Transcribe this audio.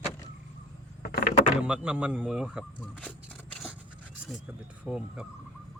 นี่หมักน้ำมันหมูครับ นี่ก็เป็นโฟมครับ